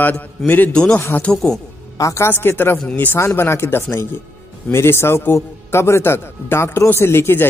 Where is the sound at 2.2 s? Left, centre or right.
Left.